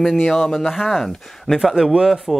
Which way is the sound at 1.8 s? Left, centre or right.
Centre.